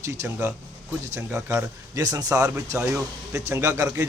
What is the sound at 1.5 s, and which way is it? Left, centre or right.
A man's voice, right.